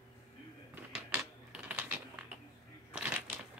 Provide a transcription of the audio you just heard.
Knew that the NFL was likely not in his future.